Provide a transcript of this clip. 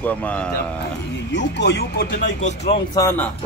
Ama Yuko tena yuko strong sana.